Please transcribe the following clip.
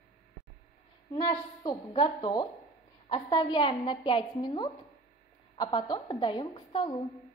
Наш суп готов. Оставляем на 5 минут, а потом подаем к столу.